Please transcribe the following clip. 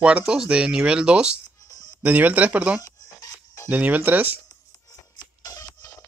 cuartos de nivel 2. De nivel 3, perdón. De nivel 3.